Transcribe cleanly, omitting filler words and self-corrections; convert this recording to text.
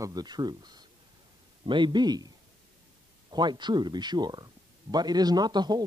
Of the truth may be quite true, to be sure, but it is not the whole.